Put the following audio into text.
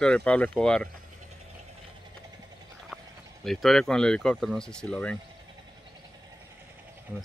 De Pablo Escobar. La historia con el helicóptero, no sé si lo ven.